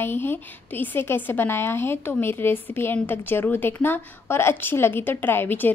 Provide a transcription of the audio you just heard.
है। तो इसे कैसे बनाया है तो मेरी रेसिपी एंड तक ज़रूर देखना और अच्छी लगी तो ट्राई भी।